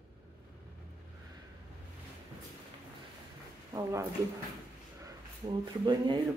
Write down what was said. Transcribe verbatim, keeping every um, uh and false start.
Ao lado, o outro banheiro.